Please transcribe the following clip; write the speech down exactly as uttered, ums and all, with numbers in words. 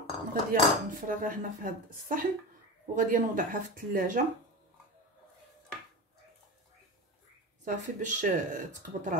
غادي نفرغها هنا في هذا الصحن وغادي نوضعها في الثلاجة صافي باش تقبط.